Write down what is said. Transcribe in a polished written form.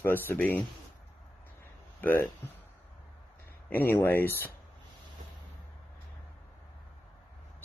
Supposed to be. But anyways.